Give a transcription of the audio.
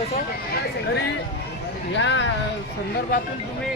तरी या संदर्भातून तुम्ही.